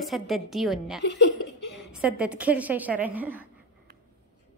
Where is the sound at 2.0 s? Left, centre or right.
Centre.